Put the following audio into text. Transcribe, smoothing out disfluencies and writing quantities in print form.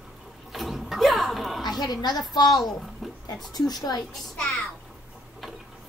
Yeah! I hit another foul. That's 2 strikes. It's foul.